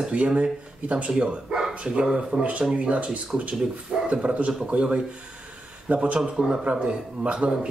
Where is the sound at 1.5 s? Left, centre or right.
Centre.